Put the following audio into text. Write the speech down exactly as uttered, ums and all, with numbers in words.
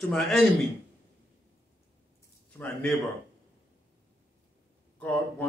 To my enemy, to my neighbor. God wants.